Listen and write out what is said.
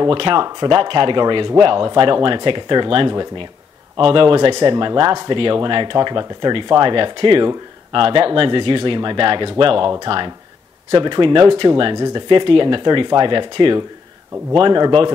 It will count for that category as well if I don't want to take a third lens with me. Although, as I said in my last video when I talked about the 35 f2, that lens is usually in my bag as well all the time. So between those two lenses, the 50 and the 35 f2, one or both